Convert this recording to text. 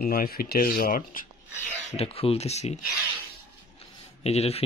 9 ফিটের রড, এটা খুলতেছি। এই যেটা।